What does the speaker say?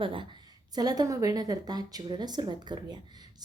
बघा. चला तर मग वेळ न करता आजच्या व्हिडिओला सुरुवात करूया.